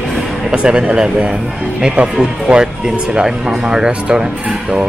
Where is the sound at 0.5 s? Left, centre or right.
Centre.